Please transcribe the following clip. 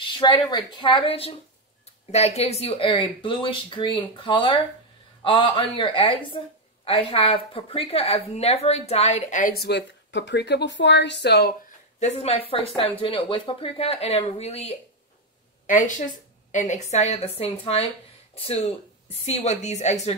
Shredded red cabbage, that gives you a bluish green color on your eggs. I have paprika. I've never dyed eggs with paprika before, so this is my first time doing it with paprika, and I'm really anxious and excited at the same time to see what these eggs are.